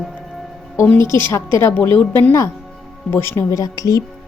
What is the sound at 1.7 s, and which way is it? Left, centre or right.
Speech, left.